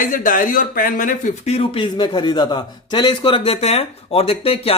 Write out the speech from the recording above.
ये डायरी और पेन मैंने 50 रुपीज में खरीदा था। चलिए इसको रख देते हैं और देखते हैं क्या।